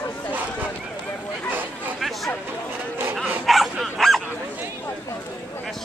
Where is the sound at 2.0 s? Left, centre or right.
Centre.